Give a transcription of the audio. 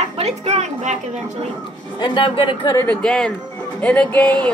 But it's growing back eventually. And I'm gonna cut it again in a game.